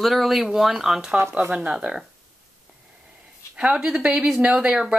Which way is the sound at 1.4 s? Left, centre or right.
Centre.